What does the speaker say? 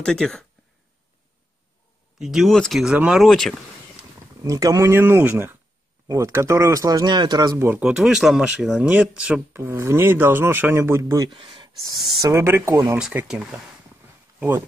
Вот этих идиотских заморочек, никому не нужных, вот, которые усложняют разборку. Вот вышла машина, нет, чтобы в ней должно что-нибудь быть с вибриконом с каким-то. Вот.